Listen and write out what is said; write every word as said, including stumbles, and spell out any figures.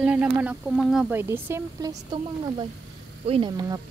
Na naman ako, mga bay. The same place to, mga bay. Uy, na mga.